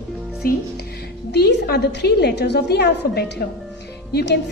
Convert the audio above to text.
See, these are the three letters of the alphabet here. You can